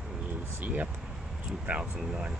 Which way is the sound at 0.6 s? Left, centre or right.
Right.